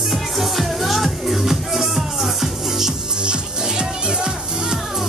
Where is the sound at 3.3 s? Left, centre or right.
Right.